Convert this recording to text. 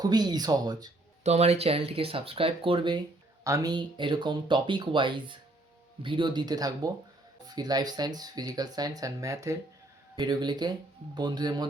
খুবই সহজ। তো আমার এই চ্যানেলটিকে সাবস্ক্রাইব করবে। আমি এরকম topic wise video দিতে থাকবো, life science, physical science and ম্যাথের ভিডিওগুলিকে বন্ধুদের মধ্যে।